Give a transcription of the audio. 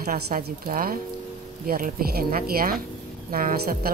Rasa juga biar lebih enak ya. Nah, setelah